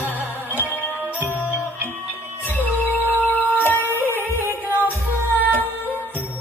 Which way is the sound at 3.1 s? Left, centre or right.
Left.